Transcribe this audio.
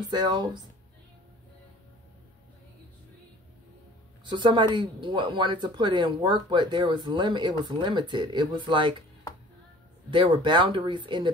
Themselves. So somebody wanted to put in work, but there was limit. It was limited. It was like there were boundaries in the